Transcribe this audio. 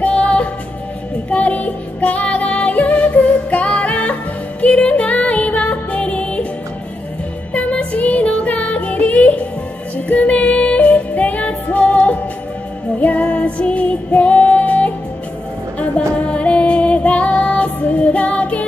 が光り輝くから、切れないバッテリー、魂の限り、宿命ってやつを燃やして暴れ出すだけ。